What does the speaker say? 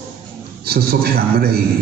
أستاذ صبحي عمال.